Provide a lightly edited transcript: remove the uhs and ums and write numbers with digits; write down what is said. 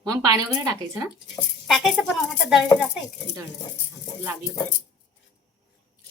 मग पाणी वगैरे टाकायचं ना? टाकायचं, पण मग आता दळलं जातंय. दळलं जातं. हा, लागलं तर.